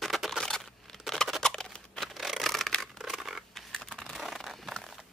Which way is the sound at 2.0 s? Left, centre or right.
Centre.